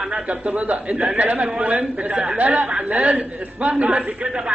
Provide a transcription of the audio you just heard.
كابتن رضا، انت كلامك مهم. لا لا لا، اسمعني بس. بعد كده.